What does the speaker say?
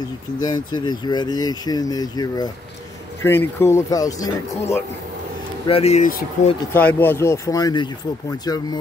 There's your condenser, there's your radiation, there's your training cooler, power steering cooler, radiator support, the tie bar's all fine. There's your 4.7.